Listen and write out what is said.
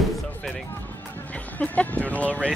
So fitting. Doing a little race.